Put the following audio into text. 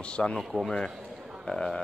Sanno come.